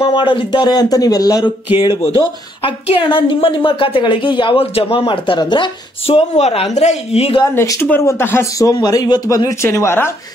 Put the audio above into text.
ಮಾಡಲಿದ್ದಾರೆ ಅಂತ ನೀವೆಲ್ಲರೂ ಕೇಳಬಹುದು. ಅಕ್ಕಿ ಹಣ ನಿಮ್ಮ ನಿಮ್ಮ ಖಾತೆಗಳಿಗೆ ಯಾವಾಗ ಜಮಾ ಮಾಡ್ತಾರಂದ್ರೆ ಸೋಮವಾರ, ಅಂದ್ರೆ ಈಗ ನೆಕ್ಸ್ಟ್ ಬರುವಂತಹ ಸೋಮವಾರ, ಇವತ್ತು ಬಂದ್ಬಿಟ್ಟು ಶನಿವಾರ.